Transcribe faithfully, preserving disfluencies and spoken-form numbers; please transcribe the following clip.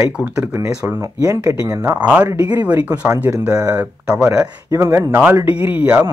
கை கொடுத்துருக்குன்னே சொல்லணும். ஏன்னு கேட்டிங்கன்னா ஆறு டிகிரி வரைக்கும் சாஞ்சிருந்த டவரை இவங்க நாலு டிகிரியாக.